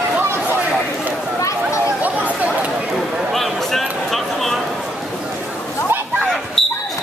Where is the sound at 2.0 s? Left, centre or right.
Right.